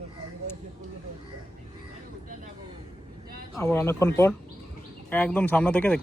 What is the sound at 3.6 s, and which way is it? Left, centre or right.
Speech, centre.